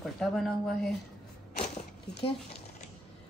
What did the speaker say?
दुपट्टा बना हुआ है, ठीक है।